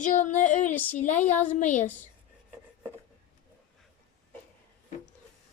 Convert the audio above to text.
Yorumları öyle şeyler yazmayız.